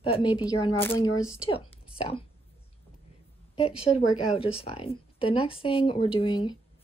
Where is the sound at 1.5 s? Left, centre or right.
Left.